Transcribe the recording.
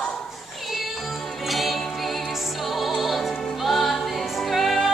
You may be sold, but this girl.